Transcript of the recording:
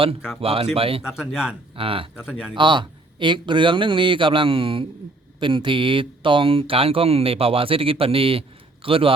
ครับ ว่ากันไป ตัดสัญญาณ อ่า ตัดสัญญาณ อีกเรื่องหนึงนี่กำลังเป็นที่ต้องการของในภาวะเศรษฐกิจปันนี้เกิดว่า